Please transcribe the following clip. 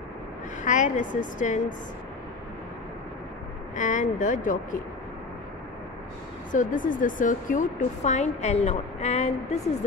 high resistance and the jockey. So this is the circuit to find L0, and this is the